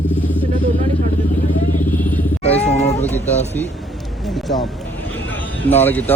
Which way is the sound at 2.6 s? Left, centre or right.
Left.